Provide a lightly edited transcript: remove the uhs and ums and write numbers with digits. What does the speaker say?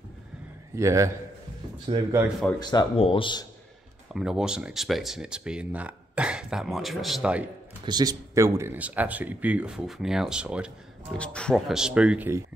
Yeah, so there we go, folks. That was, I mean, I wasn't expecting it to be in that much of a state, because this building is absolutely beautiful from the outside. It looks proper spooky.